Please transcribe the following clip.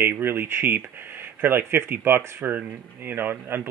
Really cheap for like 50 bucks for, you know, an